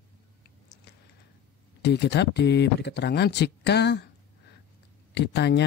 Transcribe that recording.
Di GitHub diberi keterangan jika ditanya.